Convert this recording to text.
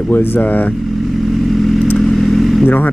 Was you don't have